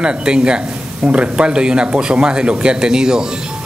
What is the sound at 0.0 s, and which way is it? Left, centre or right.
Speech, centre.